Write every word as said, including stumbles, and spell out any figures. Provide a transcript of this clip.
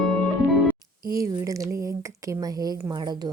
ಈ ವಿಡಿಯೋದಲ್ಲಿ ಎಗ್ ಕೀಮಾ ಹೇಗೆ ಮಾಡೋದು.